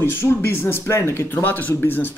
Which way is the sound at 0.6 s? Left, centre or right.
Left.